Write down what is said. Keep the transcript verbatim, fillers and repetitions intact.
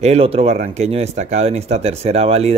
El otro barranqueño destacado en esta tercera válida.